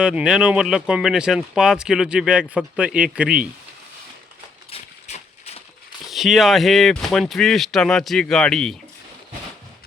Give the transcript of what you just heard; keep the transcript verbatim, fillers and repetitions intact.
नॅनोमधलं combination, पाच किलोची bag फक्त एकरी. ही आहे पंचवीस टनाची गाडी.